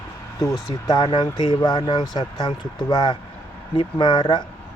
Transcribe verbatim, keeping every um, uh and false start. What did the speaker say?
ตุสิตานังเทวานังสัทธังสุตวา นิมมาร